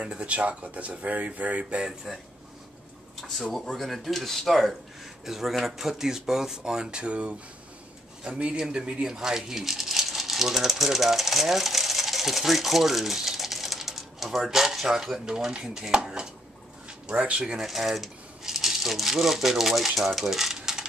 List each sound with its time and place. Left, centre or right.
0.0 s speech: right
2.1 s speech: centre
17.6 s speech: centre
20.2 s coin: centre